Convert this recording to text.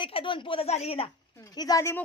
काय दोन पोरं झाली हिला, ही झाली.